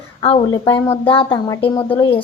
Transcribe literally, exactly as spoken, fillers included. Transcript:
ఆ ఉల్లిపాయ ముద్ద, టమాటీ ముద్దలు.